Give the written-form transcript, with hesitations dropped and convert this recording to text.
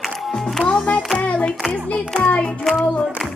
Мов метелики злітають голубі.